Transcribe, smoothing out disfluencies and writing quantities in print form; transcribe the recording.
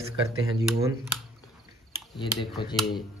करते हैं जी ऑन। ये देखो जी।